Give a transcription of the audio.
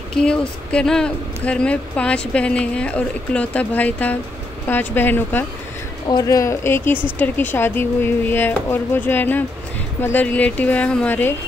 कि उसके ना घर में 5 बहनें हैं और इकलौता भाई था 5 बहनों का, और एक ही सिस्टर की शादी हुई हुई है। और वो जो है ना मतलब रिलेटिव है हमारे।